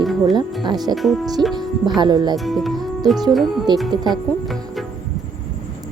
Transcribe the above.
হলাম। আশা করছি ভালো লাগবে। তো চলুন দেখতে থাকুন।